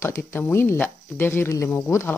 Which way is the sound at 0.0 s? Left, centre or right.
Left.